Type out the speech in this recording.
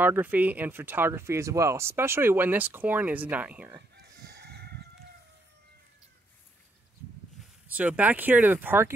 Photography and photography as well, especially when this corn is not here. So back here to the parking.